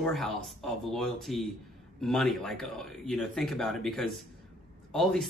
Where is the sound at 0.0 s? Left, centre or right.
Centre.